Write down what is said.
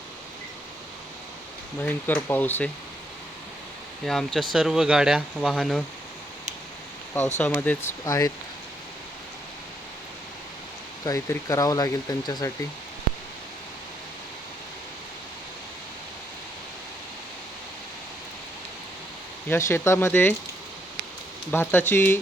भयंकर पाऊस आहे. या आमच्या सर्व गाड्या, वाहनं पावसामध्येच आहेत. काहीतरी करावं लागेल त्यांच्यासाठी. ह्या शेतामध्ये भाताची.